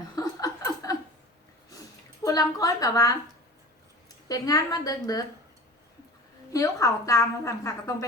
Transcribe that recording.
ผู้ลางคนแบบว่า เฮ็ดงานมาเดิกๆ หิวข้าวตามว่าซั่นค่ะ ก็ต้องไป